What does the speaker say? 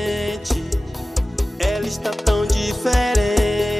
Ela está tão diferente.